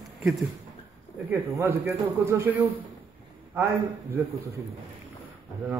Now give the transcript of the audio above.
כתר. זה כתר. מה זה כתר? קוצו של י'. עין זה קוצו של י'. אז אנחנו